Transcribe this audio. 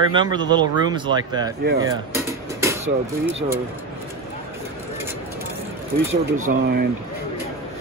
Remember the little rooms like that. Yeah. So these are designed.